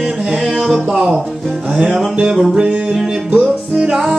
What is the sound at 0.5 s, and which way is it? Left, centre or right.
Music, centre.